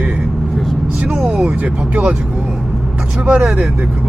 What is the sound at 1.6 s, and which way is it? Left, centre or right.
Speech, right.